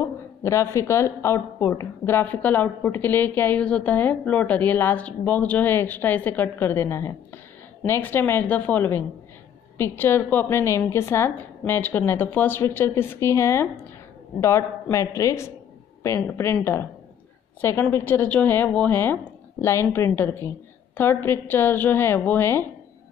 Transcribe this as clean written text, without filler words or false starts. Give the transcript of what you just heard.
Graphical output. Graphical output के लिए क्या यूज़ होता है? प्लॉटर। ये लास्ट बॉक्स जो है एक्स्ट्रा, इसे कट कर देना है। नेक्स्ट है match the following. Picture को अपने नेम के साथ मैच करना है। तो फर्स्ट पिक्चर किसकी है? Dot matrix printer. Second picture जो है वो है लाइन प्रिंटर की। थर्ड पिक्चर जो है वो है।